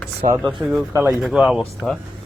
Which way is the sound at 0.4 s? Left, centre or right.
Centre.